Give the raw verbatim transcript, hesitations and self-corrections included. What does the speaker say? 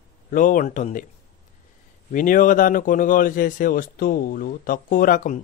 లో ఉంటుంది. వినియోగదారుని కొనుగోలు చేసే వస్తువులు తక్కువ రకం.